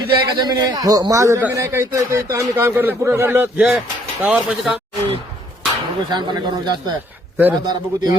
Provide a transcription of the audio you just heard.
तुझी आहे का जमीन आहे? हो, माझं. जमीन आहे का? इथं आम्ही काम करलो, कुठं करलो? घे टावर पैसे काम बघू, शहाणपणा करू जास्त. तर जरा बघू ते.